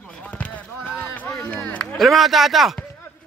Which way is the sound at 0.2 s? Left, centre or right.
Left.